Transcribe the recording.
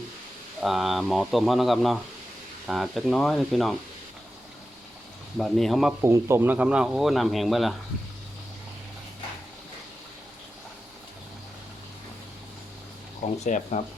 หม้อต้มเฮานะครับเนาะ ถ้าจักหน้อยเลยพี่น้อง บัดนี้เฮามาปรุงต้มนะครับเนาะ โอ้ น้ำแห้งเบิดละ ของแซ่บครับ